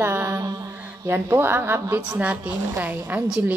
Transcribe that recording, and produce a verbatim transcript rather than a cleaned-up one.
Lang. Yan po ang updates natin kay Angeli.